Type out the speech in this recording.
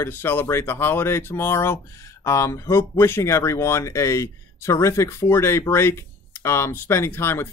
To celebrate the holiday tomorrow. Wishing everyone a terrific 4-day break, spending time with